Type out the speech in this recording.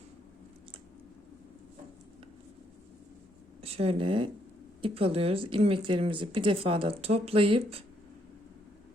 Şöyle ip alıyoruz. İlmeklerimizi bir defada toplayıp.